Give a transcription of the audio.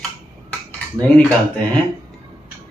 नहीं निकालते हैं।